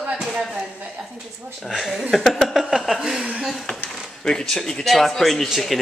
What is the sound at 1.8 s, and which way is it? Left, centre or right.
Speech, centre.